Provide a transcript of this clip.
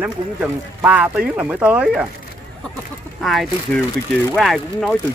Lắm cũng chừng 3 tiếng là mới tới à. Ai từ chiều có ai cũng nói từ.